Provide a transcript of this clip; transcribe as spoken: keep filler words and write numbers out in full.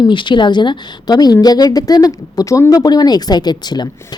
মিষ্টি লাগছে না? তো আমি ইন্ডিয়া গেট দেখতে না প্রচণ্ড পরিমাণে এক্সাইটেড ছিলাম।